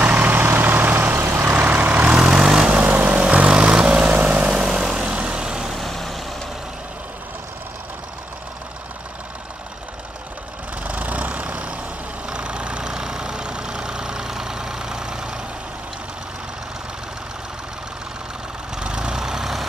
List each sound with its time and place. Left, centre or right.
0.0 s vehicle: right
1.6 s vehicle: right
2.1 s vehicle: centre
2.8 s vehicle: right
3.1 s vehicle: right
4.5 s vehicle: centre
5.7 s vehicle: centre
10.8 s vehicle: right; by 15.4 s centre
18.8 s vehicle: right
19.1 s vehicle: centre